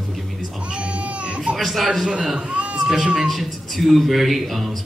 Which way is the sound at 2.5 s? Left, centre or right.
Right.